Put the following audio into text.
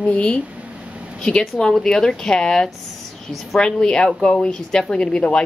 Me. She gets along with the other cats. She's friendly, outgoing. She's definitely going to be the life